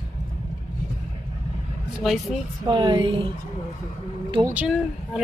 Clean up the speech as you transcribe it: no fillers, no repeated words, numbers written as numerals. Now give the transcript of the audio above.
It's licensed by Dolgen.